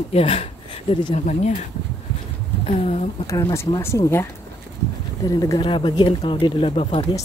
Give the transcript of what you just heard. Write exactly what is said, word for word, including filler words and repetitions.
Ya, dari Jermannya eh, makanan masing-masing ya. Dari negara bagian, kalau di dalam Bavaria.